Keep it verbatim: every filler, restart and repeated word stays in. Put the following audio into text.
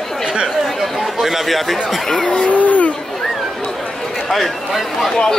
They not V I P? Hey.